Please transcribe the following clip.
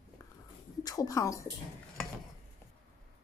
臭胖虎。